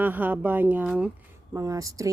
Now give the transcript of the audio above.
Haba niyang mga string.